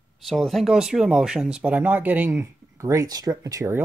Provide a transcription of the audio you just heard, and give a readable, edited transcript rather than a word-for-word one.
So the thing goes through the motions, but I'm not getting great strip material.